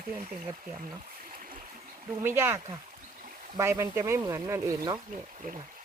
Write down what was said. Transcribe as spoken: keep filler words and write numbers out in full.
ที่มันเป็นกระเทียมเนาะ ดูไม่ยากค่ะ ใบมันจะไม่เหมือนอันอื่นเนาะเนี่ยดูค่ะ